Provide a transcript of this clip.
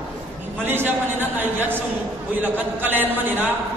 Malaysia panin a nai 8 sung huih lak ka len manin a,